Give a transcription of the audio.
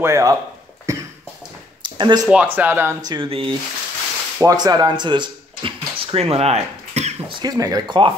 Way up. And this walks out onto this screen lanai. Excuse me, I got a cough.